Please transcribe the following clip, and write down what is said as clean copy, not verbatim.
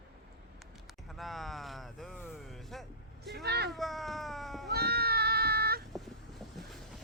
하나, 둘, 셋. 출발! 와!